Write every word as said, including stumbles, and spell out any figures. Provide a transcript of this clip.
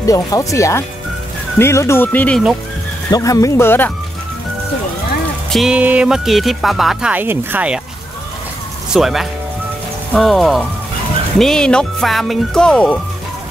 เดี๋ยวเขาเสีย นี่แล้วดูนี่ดินก นกฮัมมิงเบิร์ดอะ สวยมาก ที่เมื่อกี้ที่ปาบาถ่ายเห็นไข่อะ สวยไหม โอ้ นี่นกฟลามิงโก้